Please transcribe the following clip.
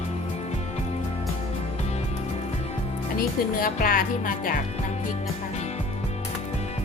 อันนี้คือเนื้อปลาที่มาจากน้ำพริกนะคะ